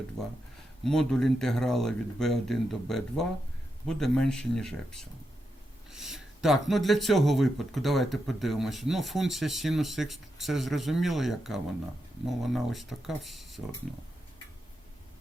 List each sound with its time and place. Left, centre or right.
0.9 s speech: centre